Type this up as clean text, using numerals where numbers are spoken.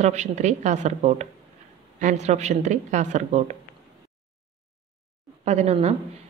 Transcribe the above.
Option 3 Kasaragod. Answer option 3 Kasaragod. 11.